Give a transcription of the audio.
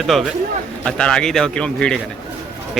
যেতে হবে। আর তার আগেই দেখো কীরকম ভিড় এখানে।